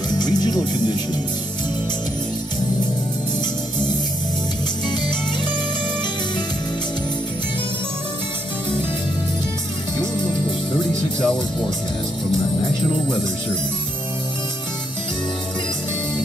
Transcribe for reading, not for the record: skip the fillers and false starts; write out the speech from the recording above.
And regional conditions. Your local 36-hour forecast from the National Weather Service.